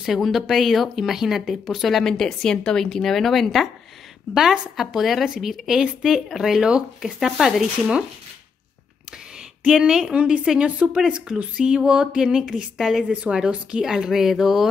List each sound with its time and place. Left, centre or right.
0.0 s a woman's voice: centre
2.0 s a woman's voice: centre
4.3 s speech: centre
9.7 s a woman's voice: centre; by 11.0 s right
11.1 s a sound: right
12.2 s a woman's voice: centre
13.1 s a sound: right
13.7 s speech: centre